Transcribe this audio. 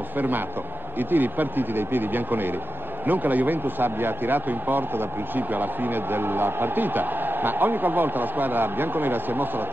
Fermato i tiri partiti dai piedi bianconeri. Non che la Juventus abbia tirato in porta dal principio alla fine della partita, ma ogni qualvolta la squadra bianconera si è mossa.